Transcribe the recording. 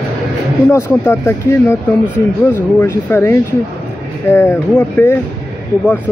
O nosso contato está aqui, nós estamos em duas ruas diferentes, Rua P, o box.